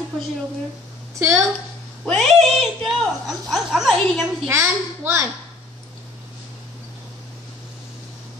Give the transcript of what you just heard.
Push it over here. 2. Wait, no, I'm not eating everything. And 1.